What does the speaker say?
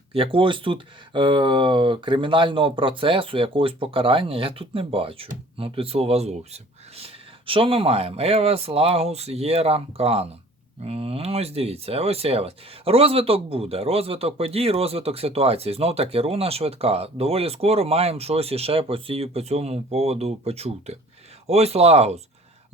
Якогось тут кримінального процесу, якогось покарання я тут не бачу. Ну, тут слова зовсім. Що ми маємо? Евас, Лагус, Єра, Кано. Ось дивіться, ось Евас. Розвиток буде, розвиток подій, розвиток ситуації. Знов таки руна швидка. Доволі скоро маємо щось іще по цьому поводу почути. Ось Лагус.